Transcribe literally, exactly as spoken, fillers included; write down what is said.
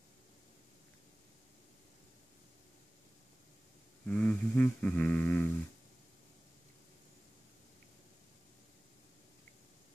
Mm-hmm.